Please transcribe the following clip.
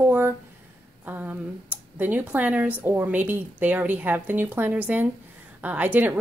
For the new planners, or maybe they already have the new planners in. I didn't